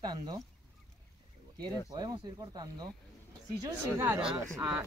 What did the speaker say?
Cortando. ¿Quieren? Podemos ir cortando. Si yo llegara a